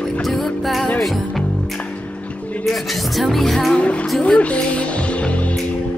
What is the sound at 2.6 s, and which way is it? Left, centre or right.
Music, centre.